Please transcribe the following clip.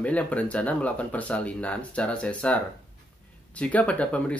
Yang berencana melakukan persalinan secara sesar. Jika pada pemeriksaan